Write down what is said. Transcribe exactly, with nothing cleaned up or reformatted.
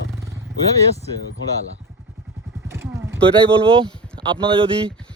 ওইভাবে এসছে ঘোড়াওয়ালা। তো এটাই বলবো, আপনারা যদি।